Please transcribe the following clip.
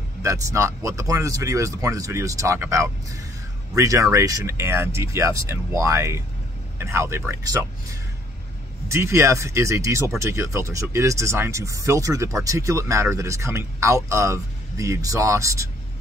That's not what the point of this video is. The point of this video is to talk about regeneration and DPFs and why and how they break. So DPF is a diesel particulate filter. So it is designed to filter the particulate matter that is coming out of the exhaust.